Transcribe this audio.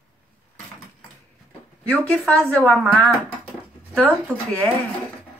E o que faz eu amar tanto o Pierre?